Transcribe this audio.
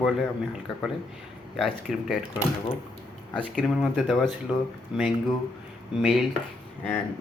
বলে আমি হালকা করে আইসক্রিমটা অ্যাড করে নেব। আইসক্রিমের মধ্যে দেওয়া ছিল mango, milk and.